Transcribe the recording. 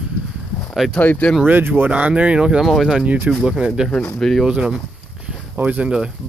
I typed in Ridgewood on there, you know, because I'm always on YouTube looking at different videos, and I'm always into